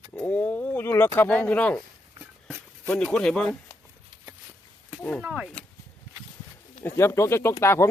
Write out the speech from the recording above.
โอ้ อยู่เลิกครับผมพี่น้อง เพิ่นสิขุดให้เบิ่ง หน่อย เสียมจกจะจกตาผม